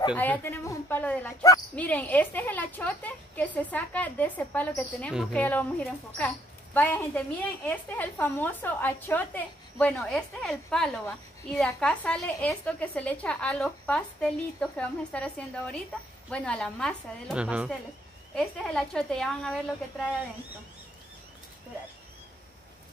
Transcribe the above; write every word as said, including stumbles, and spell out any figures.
Allá tenemos un palo del achote. Miren, este es el achote que se saca de ese palo que tenemos, uh-huh. que ya lo vamos a ir a enfocar. Vaya, gente, miren, este es el famoso achote. Bueno, este es el palo, va. Y de acá sale esto que se le echa a los pastelitos que vamos a estar haciendo ahorita. Bueno, a la masa de los Ajá. pasteles. Este es el achote, ya van a ver lo que trae adentro. Espérate.